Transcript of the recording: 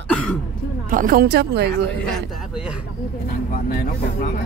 Thuận không chấp người dưới này. Thằng Thuận này nó cục lắm.